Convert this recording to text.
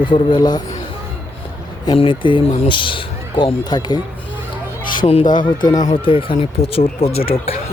দুপুরবেলা এমনিতেই মানুষ কম থাকে, সন্ধ্যা হতে না হতে এখানে প্রচুর পর্যটক।